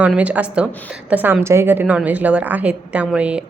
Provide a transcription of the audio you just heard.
Non veg असतं. तसं आमच्याही घरी non veg lover आहेत, त्यामुळे.